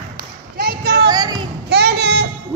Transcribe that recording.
Jacob! Kenneth!